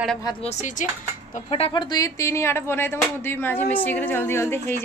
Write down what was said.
ଇଆଡ଼େ ଭାତ ବସିଛେ, ତ ଫଟାଫଟ ଦୁଇ ତିନି ଆଡ଼େ ବନେଇଦେମୁ, ଦୁଇ ମା ଝି ମିଶିକରି ଜଲ୍ଦି ଜଲ୍ଦି ହେଇଯାଏ।